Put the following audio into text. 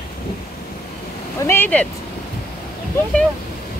We made it!